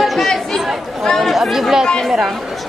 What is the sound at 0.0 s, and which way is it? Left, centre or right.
Chatter, centre.